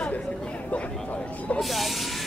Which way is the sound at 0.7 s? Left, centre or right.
Left.